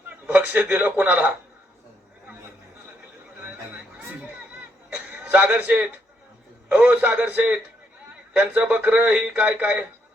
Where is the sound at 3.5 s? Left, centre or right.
Right.